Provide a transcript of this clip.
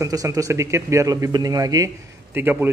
Sentuh-sentuh sedikit biar lebih bening lagi. 30